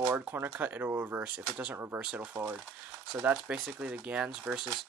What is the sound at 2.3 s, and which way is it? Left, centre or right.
Speech, right.